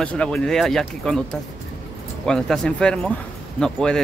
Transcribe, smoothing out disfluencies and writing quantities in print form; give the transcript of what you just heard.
Es una buena idea, ya que cuando estás enfermo no puedes.